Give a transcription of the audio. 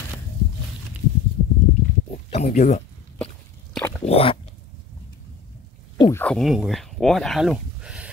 Ui, dữ rồi. Wow. Ui, khủng rồi, quá đã luôn.